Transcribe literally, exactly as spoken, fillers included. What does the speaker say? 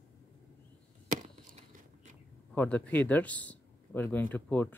For the feathers, we're going to put